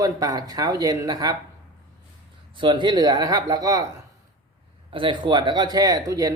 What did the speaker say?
บ้วนปากเช้าเย็นนะครับ ส่วนที่เหลือนะครับ แล้วก็ เอาใส่ขวดแล้วก็แช่ตู้เย็น